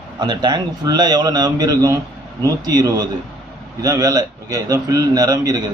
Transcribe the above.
அந்த டேங்க் ஃபுல்லாக எவ்வளோ நிரம்பி இருக்கும்? 120. இதுதான் வேலை. ஓகே, இதான் ஃபில் நிரம்பி இருக்குது.